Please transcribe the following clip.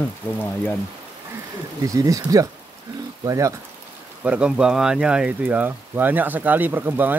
Lumayan. Di sini sudah banyak perkembangannya itu ya. Banyak sekali perkembangannya.